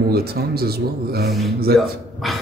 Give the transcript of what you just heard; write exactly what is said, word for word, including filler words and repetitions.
All the times as well. Um, is that Yeah.